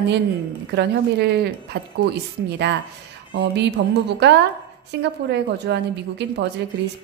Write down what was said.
그런 혐의를 받고 있습니다. 미 법무부가 싱가포르에 거주하는 미국인 버질.